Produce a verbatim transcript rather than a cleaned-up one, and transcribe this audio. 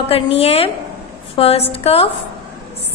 करनी है। First curve.